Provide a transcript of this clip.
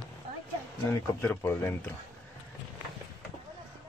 Un helicóptero por dentro.